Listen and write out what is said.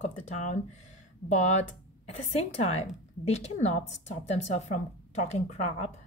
of the town, but at the same time, they cannot stop themselves from talking crap.